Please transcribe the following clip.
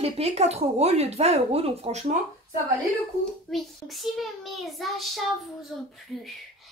Je l'ai payé 4 € au lieu de 20 €, donc franchement, ça valait le coup. Oui. Donc si mes achats vous ont plu,